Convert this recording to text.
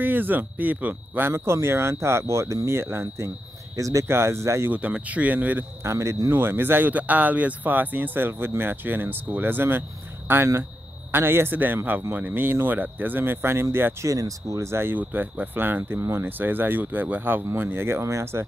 Reason, people, why I come here and talk about the Maitland thing is because it's a youth I train with and I did know him. He's a youth who always fast himself with me at training school, you see me? And I know yesterday him have money, me know that. You see me? From him there at training school is a youth we flaunt him money. So he's a youth we have money, you get what I say?